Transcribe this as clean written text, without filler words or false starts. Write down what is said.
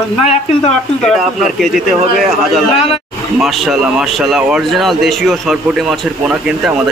না, 1 কেজি দাও, 1 কেজি দাও। এটা আপনার কেজিতে হবে 1000। মার্শাল্লাহ মার্শাল্লাহ, অরিজিনাল দেশীয় সরপুঁটি মাছের পোনা কিনতে আমাদের।